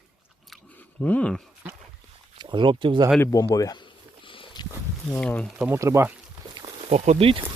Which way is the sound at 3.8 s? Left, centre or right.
Left.